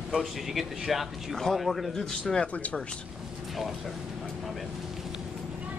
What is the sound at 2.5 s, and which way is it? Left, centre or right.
Speech, left.